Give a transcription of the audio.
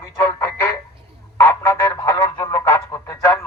অবিচল থেকে আপনাদের ভালোর জন্য কাজ করতে চান।